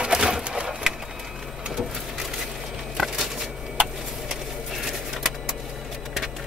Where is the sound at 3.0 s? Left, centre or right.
Centre.